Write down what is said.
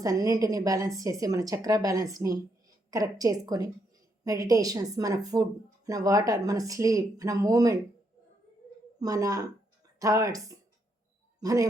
అన్నింటినీ బ్యాలెన్స్ చేసి మన చక్ర బ్యాలెన్స్ని కరెక్ట్ చేసుకొని మెడిటేషన్స్, మన ఫుడ్, మన వాటర్, మన స్లీప్, మన మూమెంట్, మన థాట్స్, మన.